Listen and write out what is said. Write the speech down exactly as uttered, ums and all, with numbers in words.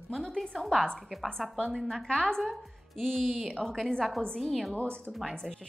Manutenção básica, que é passar pano na casa e organizar a cozinha, louça e tudo mais. A gente